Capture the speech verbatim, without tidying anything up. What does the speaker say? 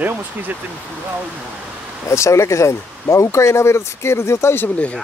Heel misschien zit in de foedraal ook nog wel. Het zou lekker zijn. Maar hoe kan je nou weer dat verkeerde deel thuis hebben liggen?